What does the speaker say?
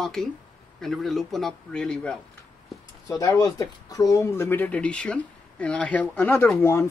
Knocking, and it will open up really well. So that was the Chrome limited edition, and I have another one.